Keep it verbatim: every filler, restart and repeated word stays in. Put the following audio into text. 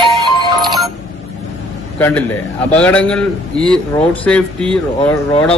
കണ്ടില്ലേ അപകടങ്ങൾ? ഈ road safety, road.